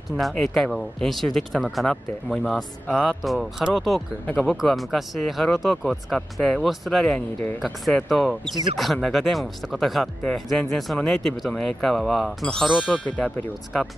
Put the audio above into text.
な英会話を練習できたのかなって思います。あと HelloTalk。なんか僕は昔 HelloTalk を使ってオーストラリアにいる学生と1時間長電話をしたことがあって、全然そのネイティブとの英会話はその HelloTalk ってアプリを使っ